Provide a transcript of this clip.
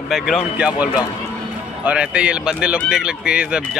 Background क्या बोल रहा हूँ। और रहते ये बंदे लोग देख लगते हैं सब।